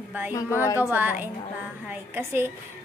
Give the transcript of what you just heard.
Ba, yung mga gawain bahay. Kasi,